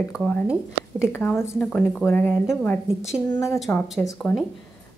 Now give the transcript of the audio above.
పెట్టుకోవాలి. వీటికి కావాల్సిన కొన్ని కూరగాయలు వాటిని చిన్నగా చాప్ చేసుకొని.